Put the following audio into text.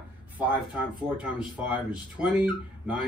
4 times 5 is 20, 9